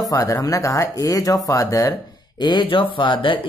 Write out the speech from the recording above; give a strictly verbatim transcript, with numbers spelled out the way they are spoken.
Father, हमने कहा age of father, age of father।